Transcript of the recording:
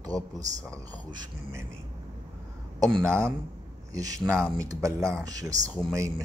האפוטרופוס הרכוש ממני. אמנם ישנה מגבלה של סכומי.